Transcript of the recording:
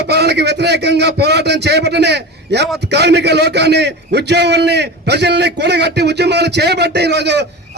పాలనకి వ్యతిరేకంగా పోరాటం చేయబట్టనే యావత్ కార్మిక లోకాన్ని, ఉద్యోగుల్ని, ప్రజల్ని కూడగట్టి ఉద్యమాలు చేయబట్టి ఈరోజు.